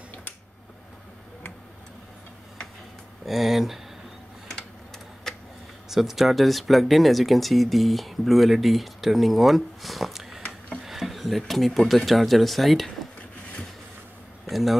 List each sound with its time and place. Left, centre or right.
3.3 s speech: centre
4.6 s tick-tock: centre
5.9 s speech: centre
10.9 s a sound: centre
11.9 s speech: centre
14.5 s speech: centre